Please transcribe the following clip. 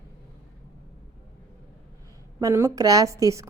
మనము క్రాస్ తీసుకు.